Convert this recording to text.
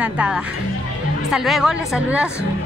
Encantada. Hasta luego, les saluda.